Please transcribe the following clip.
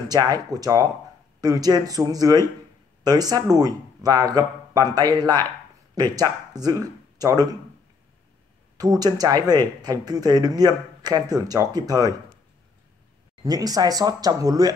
Trái của chó từ trên xuống dưới tới sát đùi và gập bàn tay lại để chặn giữ chó đứng. Thu chân trái về thành tư thế đứng nghiêm, khen thưởng chó kịp thời. Những sai sót trong huấn luyện.